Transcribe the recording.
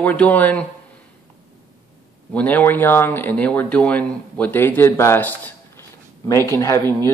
Were doing, when they were young and they were doing what they did best, making heavy music.